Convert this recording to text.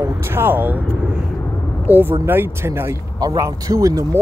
Motel overnight tonight around 2 in the morning.